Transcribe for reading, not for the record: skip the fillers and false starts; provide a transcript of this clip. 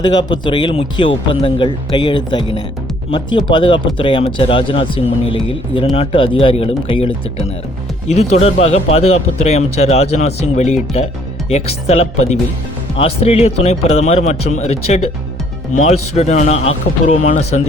பாதுகாப்புத் துறையில் முக்கிய ஒப்பந்தங்கள் கையெழுத்தாகின. மத்திய பாதுகாப்புத்துறை அமைச்சர் ராஜ்நாத் சிங் முன்னிலையில் இரு நாட்டு அதிகாரிகளும் கையெழுத்திட்டனர். இது தொடர்பாக பாதுகாப்புத்துறை அமைச்சர் ராஜ்நாத் சிங் வெளியிட்ட எக்ஸ் தள பதிவில், ஆஸ்திரேலிய துணை பிரதமர் மற்றும் ரிச்சர்ட் மார்ல்ஸுடனான ஆக்கப்பூர்வமான.